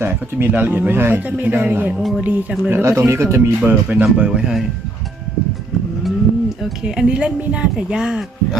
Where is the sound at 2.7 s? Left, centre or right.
Right.